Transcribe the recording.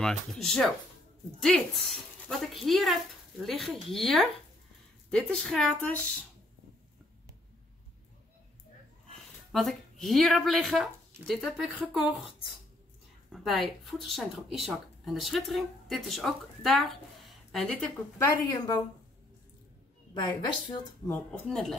Zo, dit wat ik hier heb liggen, hier, dit is gratis. Wat ik hier heb liggen, dit heb ik gekocht bij Voedselcentrum Isaac en de Schittering. Dit is ook daar. En dit heb ik bij de Jumbo, bij Westfield Mall of Netherlands.